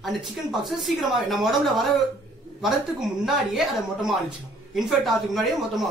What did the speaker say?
அந்த சிக்கன் பாக்ஸை சீக்கிரமாவே நம்ம உடம்புல வரத்துக்கு முன்னாடியே அதை மொத்தமா அழிச்சிடும். இன்ஃபெக்ட் ஆகிறதுக்கு முன்னாடியே மொத்தமா.